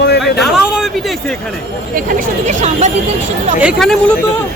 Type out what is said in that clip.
ঢালাওভাবে পিটাইছে এখানে। এখানে শুধু কি সাংবাদিকদের শুধু এখানে মূলত।